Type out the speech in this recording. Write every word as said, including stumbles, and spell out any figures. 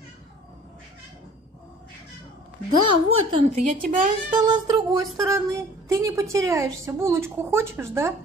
Да, вот он ты, я тебя ждала с другой стороны. Ты не потеряешься. Булочку хочешь, да?